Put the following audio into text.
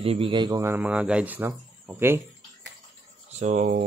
Binibigay ko nga ng mga guides, no? Okay? So,